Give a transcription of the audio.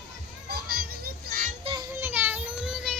বাবা, ক্লান্ত।